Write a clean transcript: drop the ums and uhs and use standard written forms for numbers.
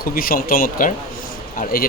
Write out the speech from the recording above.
খুবই চমৎকার। আর এই যে।